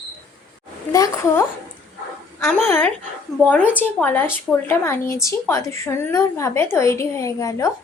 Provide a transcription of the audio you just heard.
দেখো আমার বড় যে পলাশ ফুলটা বানিয়েছি কত সুন্দরভাবে তৈরি হয়ে গেল।